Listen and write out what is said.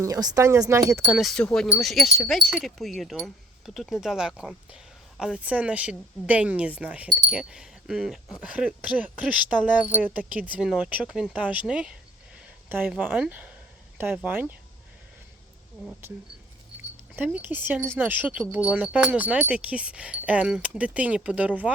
Остання знахідка на сьогодні. Може, я ще ввечері поїду, бо тут недалеко. Але це наші денні знахідки. Кришталевий такий дзвіночок вінтажний. Тайвань. Тайвань. От. Там якісь, я не знаю, що то було. Напевно, знаєте, якісь дитині подарували.